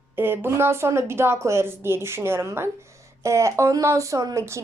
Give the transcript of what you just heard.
Bundan sonra bir daha koyarız diye düşünüyorum ben. Ondan sonraki.